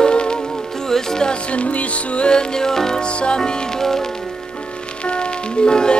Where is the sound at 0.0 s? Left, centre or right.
Left.